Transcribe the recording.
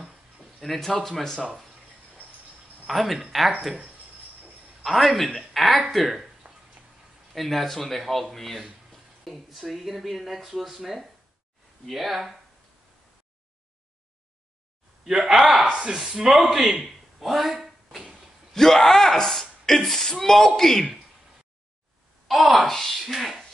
And I tell to myself, I'm an actor. I'm an actor. And that's when they hauled me in. So you going to be the next Will Smith? Yeah. Your ass is smoking! What? Your ass! It's smoking! Oh, shit.